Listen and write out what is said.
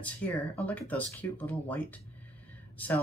Here. Oh, look at those cute little white cells.